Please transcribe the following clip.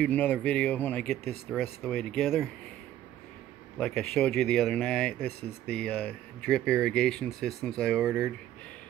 Shoot another video when I get this the rest of the way together. Like I showed you the other night, this is the drip irrigation systems I ordered.